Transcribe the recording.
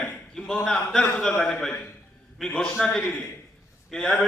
किंबहुना आमदार सुद्धा झाले पाहिजे. मी घोषणा केलेली आहे की यावेळी.